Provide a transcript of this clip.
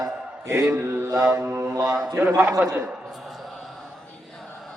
ইল্লাল্লাহ। জোরে মহব্বতে।